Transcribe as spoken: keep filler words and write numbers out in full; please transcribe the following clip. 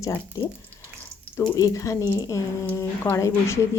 চারটে। তো এখানে কড়াই বসিয়ে দিয়ে।